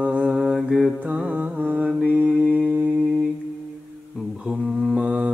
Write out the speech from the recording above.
Bhumma.